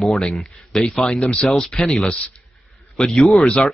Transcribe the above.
Morning, they find themselves penniless. But yours are